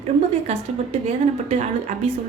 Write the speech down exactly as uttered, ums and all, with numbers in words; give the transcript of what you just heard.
ரொம்பவே கஷ்டப்பட்டு வேதனைப்பட்டு அழு அபி சொல்.